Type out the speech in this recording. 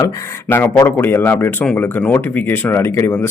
நாங்கள் போடக்கூடிய எல்லா அப்டேட்ஸும் உங்களுக்கு நோட்டிஃபிகேஷன் அடிக்கடி வந்து.